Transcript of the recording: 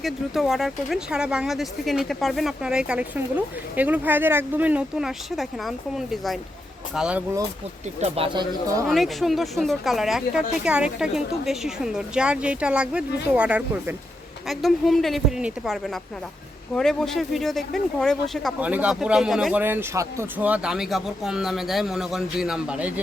দ্রুত অর্ডার করবেন, সারা বাংলাদেশ থেকে নিতে পারবেন আপনারা এই কালেকশনগুলো। এগুলো ভাইয়াদের একদমই নতুন আসছে, দেখেন আনকমন ডিজাইন। কালারগুলো প্রত্যেকটা বাছাই দিতে অনেক সুন্দর সুন্দর কালার, একটার থেকে আরেকটা কিন্তু বেশি সুন্দর। যার যেটা লাগবে দ্রুত অর্ডার করবেন, একদম হোম ডেলিভারি নিতে পারবেন আপনারা। ঘরে বসে ভিডিও দেখবেন, ঘরে বসে কাপড় অনেক আপুরা মনে করেন স্বার্থ ছোঁয়া দামি কাপড় কম দামে দেয়, মনে করেন 2 নাম্বার। এই যে।